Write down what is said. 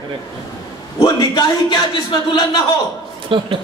वो निकाह ही क्या जिसमें दुल्हन ना हो।